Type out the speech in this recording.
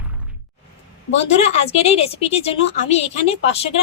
বন্ধুরা, আজকের এই রেসিপিটির জন্য আমি এখানে 500 গ্রাম।